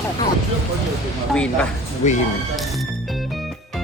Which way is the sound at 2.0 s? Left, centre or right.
Left.